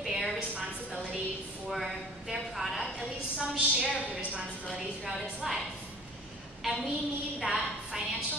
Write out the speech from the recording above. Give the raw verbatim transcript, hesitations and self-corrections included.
Bear responsibility for their product, at least some share of the responsibility throughout its life. And we need that financial